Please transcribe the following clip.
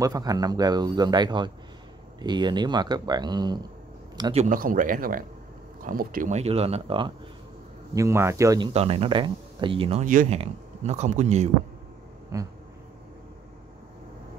Mới phát hành năm gần đây thôi. Thì nếu mà các bạn, nói chung nó không rẻ các bạn, khoảng 1 triệu mấy trở lên đó, đó. Nhưng mà chơi những tờ này nó đáng, tại vì nó giới hạn, nó không có nhiều.